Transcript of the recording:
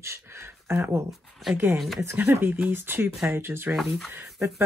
Well, again, it's going to be these two pages really, but